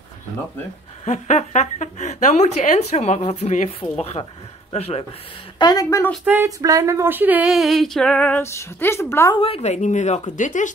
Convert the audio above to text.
Is het nat, nee? Dan moet je Enzo maar wat meer volgen. Dat is leuk. En ik ben nog steeds blij met mijn orchideetjes. Het is de blauwe. Ik weet niet meer welke dit is.